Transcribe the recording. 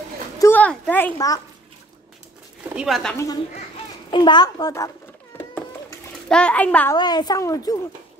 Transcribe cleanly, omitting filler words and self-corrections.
Chú ơi, đây anh Bảo. Đi vào tắm đi con. Anh Bảo vào tắm. Đây anh Bảo ơi, xong rồi chú.